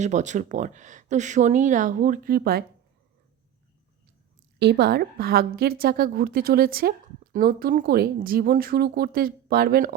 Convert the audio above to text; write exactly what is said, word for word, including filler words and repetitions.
বছর পর। তো শনি রাহুর কৃপায় এবার ভাগ্যের চাকা ঘুরতে চলেছে, নতুন করে জীবন শুরু করতে পারবেন।